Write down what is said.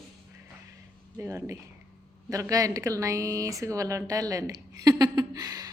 ఇదిగోండి దుర్గా ఎంటికలు నైస్గా వాళ్ళు ఉంటారులేండి.